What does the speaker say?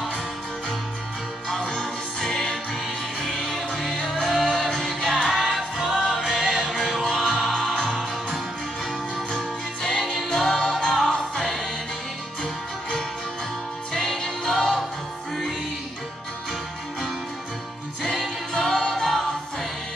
Who sent me here with a regard for everyone? You take your load off, Fanny. You take your load for free. You take your load off, Fanny.